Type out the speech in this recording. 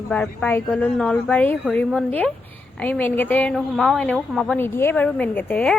এবাৰ পাই গ'লোঁ নলবাৰী হৰি মন্দিৰ। আমি মেইন গেটেৰে নোসোমাওঁ, এনেও সোমাব নিদিয়েই বাৰু মেইন গেটেৰে।